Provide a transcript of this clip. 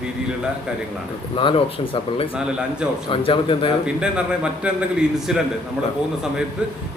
രീതിയിലുള്ള കാര്യങ്ങളാണ്. നാല് ഓപ്ഷൻസ് അപ്പോൾ. നാലല്ല, അഞ്ച് ഓപ്ഷൻ. അഞ്ചാമത്തെ എന്തായാലും? പിന്നെ എന്ന് പറഞ്ഞാൽ മറ്റെന്തെങ്കിലും ഇൻസിഡന്റ് നമ്മൾ പോകുന്ന സമയത്ത്.